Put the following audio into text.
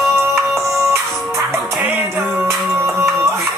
Propaganda.